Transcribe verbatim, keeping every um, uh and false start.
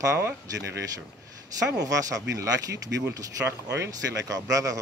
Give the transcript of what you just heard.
Power generation. Some of us have been lucky to be able to strike oil, say like our brothers.